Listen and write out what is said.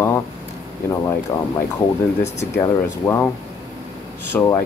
You know, like holding this together as well. So I